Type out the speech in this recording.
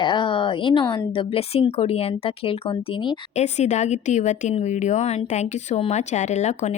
ಏನೋ ಒಂದು ಬ್ಲೆಸ್ಸಿಂಗ್ ಕೊಡಿ ಅಂತ ಕೇಳ್ಕೊತೀನಿ. ಎಸ್, ಇದಾಗಿತ್ತು ಇವತ್ತಿನ video and thank you so much ಯಾರೆಲ್ಲ ಕೊನೆ.